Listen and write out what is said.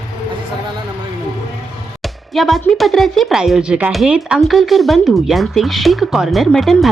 अशी सर्वांना नम्र विनंती. या बातमीपत्राचे प्रायोजक आहेत अंकलकर बंधू यांचे शीख कॉर्नर मटन.